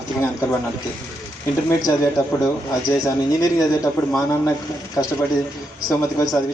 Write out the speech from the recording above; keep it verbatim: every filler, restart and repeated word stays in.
ఆర్థికంగా వెనకబడిన ఇంటర్మీడియట్ చదివేటప్పుడు అది చేశాను. ఇంజనీరింగ్ చదివేటప్పుడు మా నాన్న కష్టపడి స్తోమతగా చదివి.